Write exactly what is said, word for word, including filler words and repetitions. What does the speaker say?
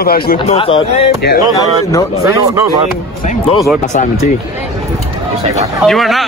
Actually, no side. Yeah. No side. No, no, no side. No side. Simon T. You are not.